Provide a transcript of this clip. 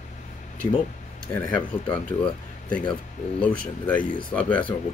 Timo, and I have it hooked onto a thing of lotion that I use. A lot of people ask me, well,